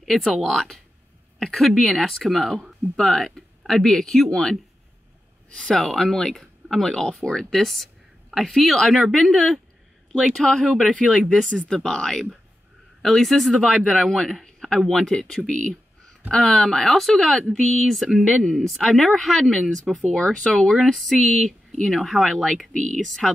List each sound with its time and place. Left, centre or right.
0.0 s speech: centre
11.6 s speech: centre
15.1 s speech: centre
17.2 s speech: centre
17.5 s speech: centre
18.2 s speech: centre
20.7 s speech: centre